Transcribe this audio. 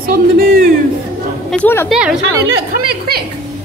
On the move. There's one up there as well. Look, come here quick.